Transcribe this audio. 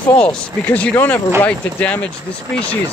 False, because you don't have a right to damage the species.